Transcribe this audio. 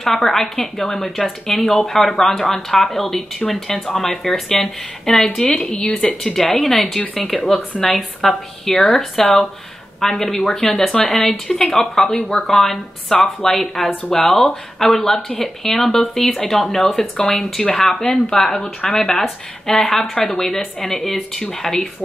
Topper. I can't go in with just any old powder bronzer on top. It'll be too intense on my fair skin. And I did use it today, and I do think it looks nice up here. So I'm gonna be working on this one, and I do think I'll probably work on Soft Light as well. I would love to hit pan on both these. I don't know if it's going to happen, but I will try my best. And I have tried the Weigh This, and it is too heavy for